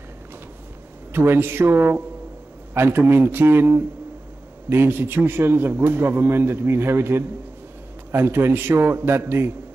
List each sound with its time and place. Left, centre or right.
1.1 s a man's voice: right